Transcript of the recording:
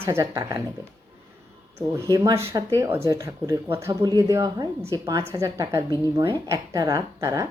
টাকা নেবে। তো হেমার সাথে অজয় ঠাকুরের কথা বলিয়ে দেওয়া হয় যে 5,000 টাকার বিনিময়ে একটা রাত তারা